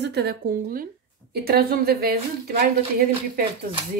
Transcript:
Vezët edhe kungullin. I trazum dhe vezët, do t'i marrim, do t'i hedhim piper të zi.